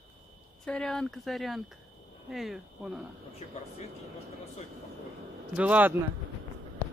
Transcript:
Зарянка, Зарянка. Эй, вон она. Вообще по расцветке немножко на сойку похожа. Да ладно.